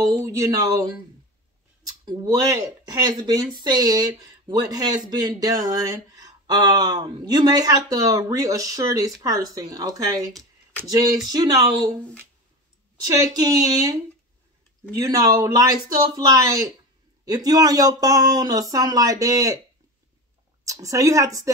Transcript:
You know, what has been said, what has been done. You may have to reassure this person, okay? Just, you know, check in, you know, like stuff like if you're on your phone or something like that. So you have to step